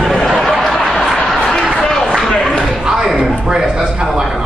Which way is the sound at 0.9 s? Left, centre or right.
Centre.